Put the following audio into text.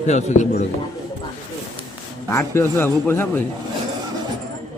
ફેરવશે કે બરોબર. હાથ ફેરવશે, અઘરું પડશે પછી.